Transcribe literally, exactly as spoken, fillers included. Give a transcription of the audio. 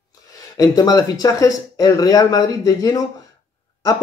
En tema de fichajes, el Real Madrid de lleno ha